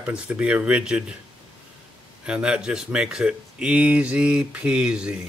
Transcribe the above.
Happens to be a Ridgid, and that just makes it easy peasy.